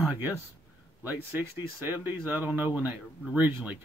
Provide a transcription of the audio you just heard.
I guess, late 60s, 70s. I don't know when they originally